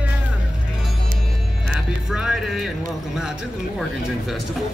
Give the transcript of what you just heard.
Happy Friday and welcome out to the Morganton Festival.